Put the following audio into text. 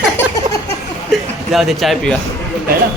जाऊ दे, चाय पिऊया. है ना?